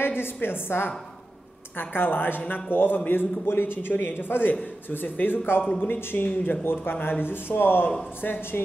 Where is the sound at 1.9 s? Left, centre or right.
Left.